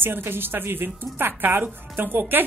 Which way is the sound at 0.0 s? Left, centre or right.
Right.